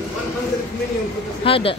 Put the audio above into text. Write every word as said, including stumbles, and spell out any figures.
one hundred million. هذا.